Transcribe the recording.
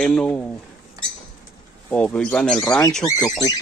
O viva en el rancho, que ocupe.